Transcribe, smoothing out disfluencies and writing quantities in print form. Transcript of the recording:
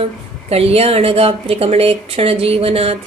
కళ్యాణగాత్రి కమలేక్షణ జీవనాథ.